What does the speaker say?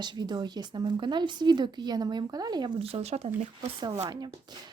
Відео є на моєму каналі. Всі відео, які є на моєму каналі, я буду залишати на них посилання.